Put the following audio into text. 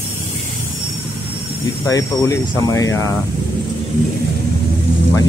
Dito tayo pa uli sa may